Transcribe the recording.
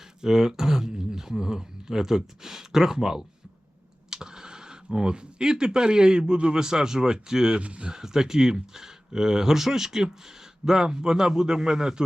Этот, крахмал. От. І тепер я її буду висаджувати в такі горшочки. Да, вона буде в мене тут.